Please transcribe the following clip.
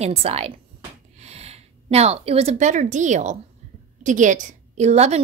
inside. Now, it was a better deal to get 11